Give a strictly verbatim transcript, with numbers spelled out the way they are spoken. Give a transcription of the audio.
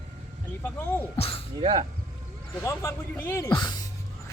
อันนี้ฟังงู นี่เด้อ เดี๋ยวของฟังกูอยู่นี่นี่